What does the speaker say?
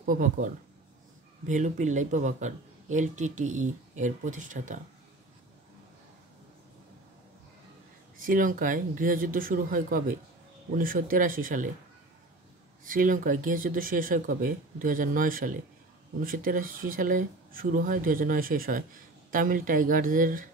Prabhakar, ভেলুপিল্লাই Prabhakar LTTE এর প্রতিষ্ঠাতা। শ্রীলঙ্কায় গৃহযুদ্ধ শুরু হয় কবে? 1983 সালে। শ্রীলঙ্কায় গৃহযুদ্ধ শেষ হয় কবে? 2009 সালে। 1983 সালে শুরু হয়, 2009 শেষ হয়। তামিল টাইগার্সের।